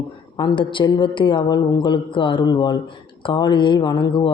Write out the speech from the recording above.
அந்தச் செல்வத்தை அவள் உங்களுக்கு அருள்வாள். காளியை வணங்குவாருக்கு.